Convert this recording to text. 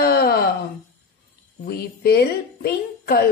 We fill pink color.